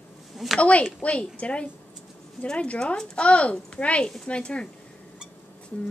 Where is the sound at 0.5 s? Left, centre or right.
Left.